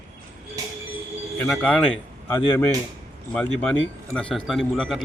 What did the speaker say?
એના કારણે આજે અમે માલજીભાની અને સંસ્થાની મુલાકાત.